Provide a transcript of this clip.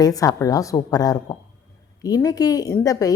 சாப்பிட்லாம், சூப்பராக இருக்கும். இன்றைக்கி இந்த